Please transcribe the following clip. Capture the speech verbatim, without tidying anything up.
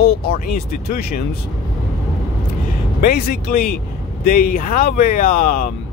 All our institutions. Basically, they have a um,